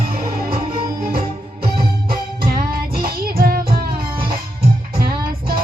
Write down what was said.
నా జీవమా నా.